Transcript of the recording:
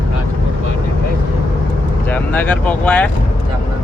રાજકોટ બહાર નીકળે છે. જામનગર પોકવાય. જામનગર.